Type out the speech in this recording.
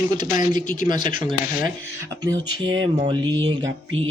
করতে পারেন যে কী কী মাছ একসঙ্গে রাখা যায়। আপনি হচ্ছে মলি, গাপ্পি।